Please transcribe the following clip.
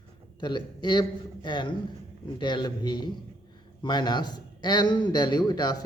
তাহলে F N del V minus N del U, এটা আছে।